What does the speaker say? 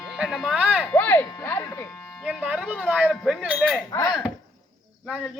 என்னம்மா? ஓய், யாருக்கு? இந்த 60,000 பெண்களிலே நாங்கள்.